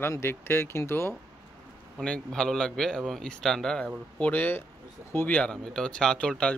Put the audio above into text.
দেখতে কিন্তু অনেক ভালো লাগবে এবং স্ট্যান্ডার্ড, এবং পরে খুবই আরাম। এটা হচ্ছে আঁচলটা।